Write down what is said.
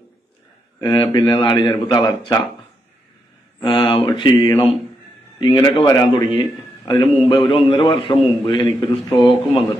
പിന്നെ നാഡീഞരമ്പ് തളർച്ച, ക്ഷീണം, ഇങ്ങനെയൊക്കെ വരാൻ തുടങ്ങി. അതിന് മുമ്പ് ഒരു 1.5 വർഷം മുമ്പ് എനിക്കൊരു സ്ട്രോക്കും വന്നിട്ടുണ്ട്.